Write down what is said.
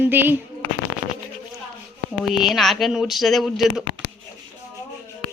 ಓ, ಏನು ಆಗ ಉಜ್ಜದೆ ಉಜ್ಜದ್ದು.